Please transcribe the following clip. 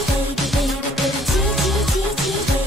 Baby, baby, baby, T, T, T, T.